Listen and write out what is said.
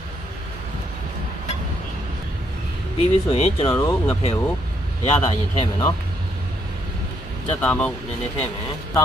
ပြီးပြီဆိုရင်ကျွန်တော်တို့ငဖယ်ကိုအရသာရင်ထည့်မယ်နော်။ကြက်သားမုန့်နည်းနည်းထည့်မယ်။